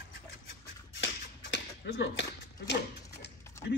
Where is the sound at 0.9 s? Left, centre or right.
Left.